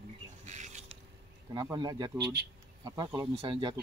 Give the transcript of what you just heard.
Kenapa nggak jatuh apa kalau misalnya jatuh?